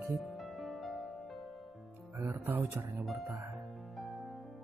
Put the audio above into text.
Agar tahu caranya bertahan.